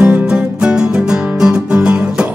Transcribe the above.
(no speech)